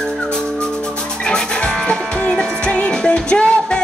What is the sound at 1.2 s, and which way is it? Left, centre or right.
Music, centre.